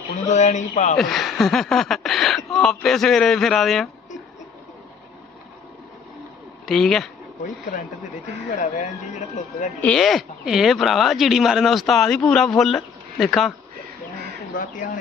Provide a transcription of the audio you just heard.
आपूं निं धोया निं पाप। आपे सवेरे दे फिरा दे आं। ठीक ऐ। कोई करंट ते एह्दे च बी बड़ा भैन जी, जेह्ड़ा खलोते दा। एह् भ्रावा, चिड़ी मारने दा उस्ताद ही पूरा फुल्ल। दिक्खां। पूरा ध्यान।